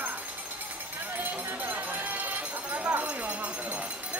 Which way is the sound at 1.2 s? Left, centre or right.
Right.